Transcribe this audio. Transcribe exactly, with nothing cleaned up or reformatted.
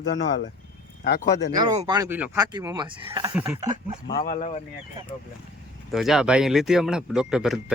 તો ન હાલે, આખો દે ને. ચાલો, હું પાણી પી લઉં, ફાકી મોમાં છે. માવા લાવવાની એક પ્રોબ્લેમ. તો જા ભાઈ, લીધી હમણાં ડોક્ટર ભરતભાઈ.